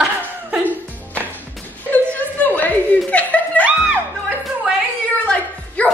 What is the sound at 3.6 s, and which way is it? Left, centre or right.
Music, centre.